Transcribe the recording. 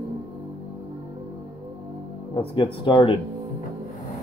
Let's get started.